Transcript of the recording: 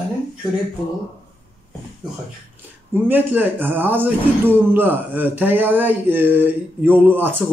Çörək pulu yoxa çıxdı. Ümumiyyətlə, hazırki durumda təyyarə yolu açıq.